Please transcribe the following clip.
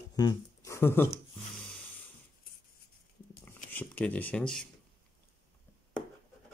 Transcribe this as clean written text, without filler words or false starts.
Szybkie 10.